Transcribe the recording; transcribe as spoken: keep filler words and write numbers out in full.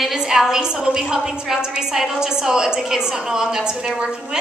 Name is Allie, so we'll be helping throughout the recital, just so if the kids don't know them, that's who they're working with.